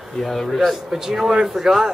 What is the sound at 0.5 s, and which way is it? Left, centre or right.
A man's voice, centre.